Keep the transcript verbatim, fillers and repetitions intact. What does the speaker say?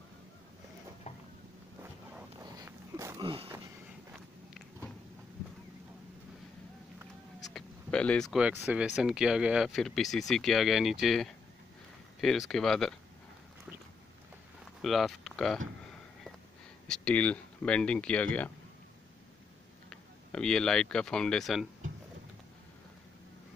पहले इसको एक्सकेवेशन किया गया, फिर P C C किया गया नीचे, फिर उसके बाद राफ्ट का स्टील बेंडिंग किया गया। अब ये लाइट का फाउंडेशन।